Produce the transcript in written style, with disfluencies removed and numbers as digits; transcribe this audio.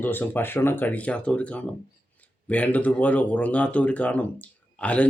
ദിവസം ഭക്ഷണം കഴിക്കാത്തവർ കാണും, വേണ്ടതുപോലെ ഉറങ്ങാത്തവർ കാണും.